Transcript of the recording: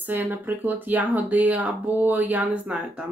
Це, наприклад, ягоди або, я не знаю, там.